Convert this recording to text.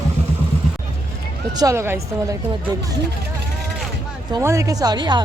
তো চলো গাইস, তোমাদেরকে এবার দেখি, তোমাদেরকে সরি।